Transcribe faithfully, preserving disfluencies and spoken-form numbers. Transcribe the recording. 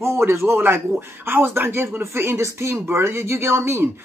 Forward as well. Like, how is Dan James going to fit in this team, bro? You, you get what I mean?